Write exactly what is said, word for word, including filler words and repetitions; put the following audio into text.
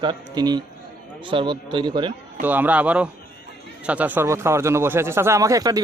তিনি শরবত তৈরি করেন। তো আমরা আবারও চাচার শরবত খাওয়ার জন্য বসে আছি। চাচা, আমাকে একটা দিবেন।